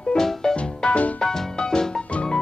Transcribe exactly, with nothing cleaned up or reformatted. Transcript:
(no speech)